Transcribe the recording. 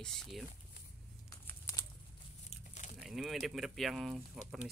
Nissin. Nah, ini mirip-mirip yang wafer.